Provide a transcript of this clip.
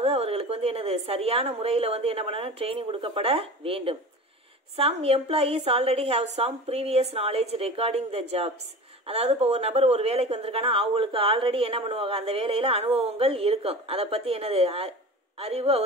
அவர்களுக்கு வந்து என்னது சரியான முறையில் வந்து என்ன பண்ணணும், ட்ரைனிங் கொடுக்கப்பட வேண்டும். Some employees already have some previous knowledge regarding the jobs. அதாவது இப்போ ஒரு நபர் ஒரு வேலைக்கு வந்திருக்காங்கன்னா அவங்களுக்கு ஆல்ரெடி என்ன பண்ணுவாங்க, அந்த வேலையில் அனுபவங்கள் இருக்கும். அதை பற்றி என்னது அறிவு.